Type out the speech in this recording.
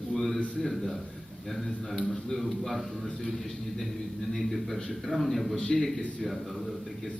УРСР, да, я не знаю, можливо, варто на сьогоднішній день відмінити 1 травня або ще якесь свято, але таке.